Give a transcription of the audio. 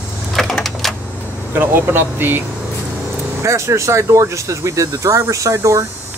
I'm going to open up the passenger side door just as we did the driver's side door.